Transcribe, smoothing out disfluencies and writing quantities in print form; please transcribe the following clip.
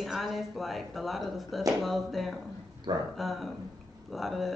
Honest, like a lot of the stuff slows down. Right. A lot of the